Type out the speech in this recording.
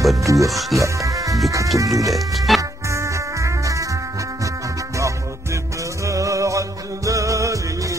بده يخلق بكتب الولاد. رح تبقى عدنان.